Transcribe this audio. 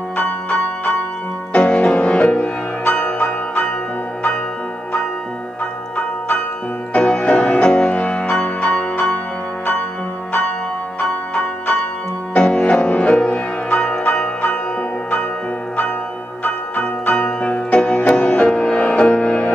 (no speech)